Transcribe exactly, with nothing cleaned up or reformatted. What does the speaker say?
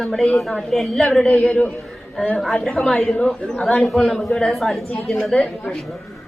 നമ്മുടെ ഈ നാട്ടിലെ എല്ലാവരുടെയും ഒരു ആ, ആഗ്രഹമായിരുന്നു. അതാണിപ്പോൾ നമുക്കിവിടെ സാധിച്ചിരിക്കുന്നത്.